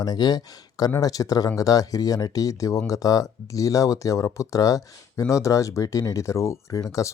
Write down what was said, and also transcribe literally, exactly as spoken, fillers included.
ಮನೆಗೆ ಕನ್ನಡ ಚಿತ್ರರಂಗದ ಹಿರಿಯ ನಟಿ ದಿವಂಗತ ಲೀಲಾವತಿ ಅವರ ಪುತ್ರ ವಿನೋದ್ ರಾಜ್ ಭೇಟಿ ನೀಡಿದರು. ರೇಣುಕಾ.